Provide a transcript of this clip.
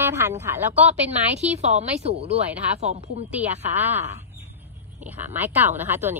พันธุ์ค่ะ แล้วก็เป็นไม้ที่ฟอร์มไม่สูงด้วยนะคะ ฟอร์มพุ่มเตี้ยค่ะ นี่ค่ะ ไม้เก่านะคะตัวนี้